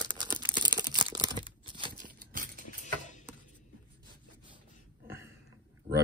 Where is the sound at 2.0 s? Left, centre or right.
Right.